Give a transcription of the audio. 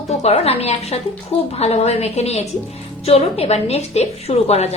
উপকরণ আমি একসাথে খুব ভালোভাবে মেখে নিয়েছি। চলুন এবার নেক্সট স্টেপ শুরু করা যাক।